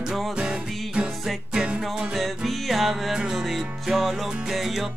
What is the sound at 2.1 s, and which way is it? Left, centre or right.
Music, centre.